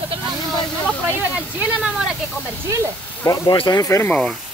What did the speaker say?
No lo prohíben el chile, mi amor, hay que comer chile. Vos estás enferma, va.